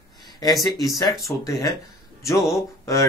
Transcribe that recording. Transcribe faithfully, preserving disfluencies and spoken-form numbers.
ऐसे इंसेक्ट्स होते हैं जो।